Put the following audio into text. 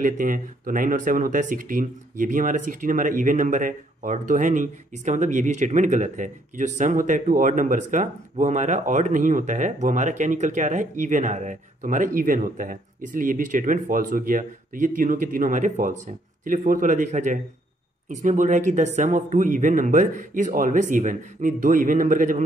लेते हैं तो 9 और 7 होता है 16, ये भी हमारा 16 हमारा इवन नंबर है, ऑड तो है नहीं, इसका मतलब ये भी स्टेटमेंट गलत है कि जो सम होता है to odd numbers का वो हमारा ऑड नहीं होता है, वो हमारा क्या निकल के आ रहा है, इवन आ रहा है, तो हमारा इवन होता है, इसलिए ये भी स्टेटमेंट फॉल्स हो गया। तो ये तीनों के तीनों हमारे फॉल्स हैं। चलिए फोर्थ वाला देखा जाए, इसमें बोल रहा है कि the sum of two even number is always even, यानी दो इवन नंबर का जब हम